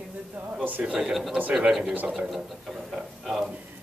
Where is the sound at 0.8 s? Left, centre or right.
Right.